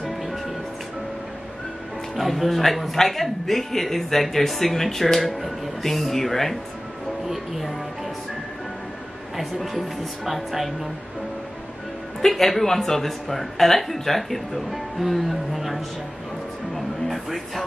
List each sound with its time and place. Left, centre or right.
0.0 s music: centre
2.1 s a man's voice: centre
7.2 s speech: centre
9.4 s a woman's voice: centre
12.3 s a man's voice: centre
16.7 s a sound: centre